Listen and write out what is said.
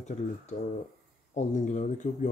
Oldingilarda ko'p.